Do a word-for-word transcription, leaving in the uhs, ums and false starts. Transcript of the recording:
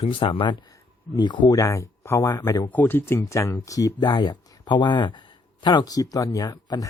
ถึงสามารถมีคู่ได้ เพราะว่าหมายถึงว่าคู่ที่จริงจัง keep ได้อะเพราะว่าถ้าเรา keep ตอนเนี้ยปัญหา